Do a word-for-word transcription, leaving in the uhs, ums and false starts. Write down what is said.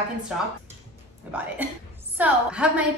In stock. I bought it. So I have my